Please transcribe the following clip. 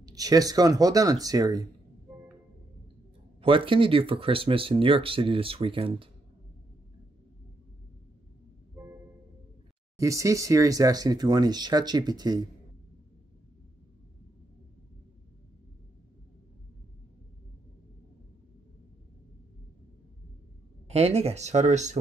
Just go and hold down on Siri. What can you do for Christmas in New York City this weekend? You see Siri's asking if you want to use ChatGPT. And I guess all there is to